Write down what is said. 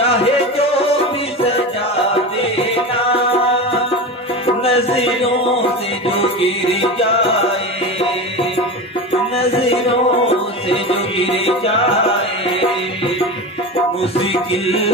चाहे जो भी सजा देना, नजरों से जो गिर जाए, नजरों से जो गिर जाए, मुश्किल।